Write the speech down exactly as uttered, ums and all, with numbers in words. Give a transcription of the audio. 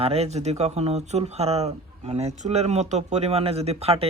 আরে যদি কখনো চুল ফাড়ার মানে চুলের মতো পরিমাণে যদি ফাটে।